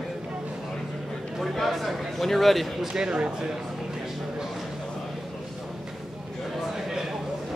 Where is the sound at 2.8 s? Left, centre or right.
Centre.